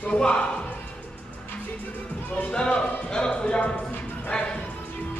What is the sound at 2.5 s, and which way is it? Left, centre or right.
Speech, centre.